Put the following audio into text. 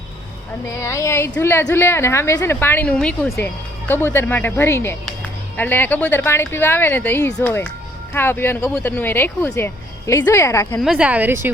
અને અહીંયા એ ઝૂલા ઝૂલે અને સામે છે ને પાણીનું મૂક્યું છે કબૂતર માટે ભરીને, એટલે કબૂતર પાણી પીવા આવે ને તો એ જોવે. ખાવા પીવાનું કબૂતરનું એ રાખ્યું છે, એટલે ઈ જોયા રાખે ને મજા આવે ઋષિ.